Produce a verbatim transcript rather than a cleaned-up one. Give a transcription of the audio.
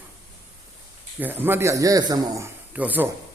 ကဲအမှတ်တရရဲစမ်းမအောင်တော့စော။